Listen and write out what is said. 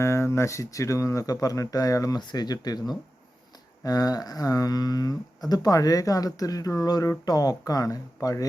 നശിച്ചിടുമെന്നൊക്കെ പറഞ്ഞിട്ട് അയാൾ മെസ്സേജ് ഇട്ടിരുന്നു. അത് പഴയ കാലത്തിലുള്ളൊരു ടോക്കാണ്. പഴയ.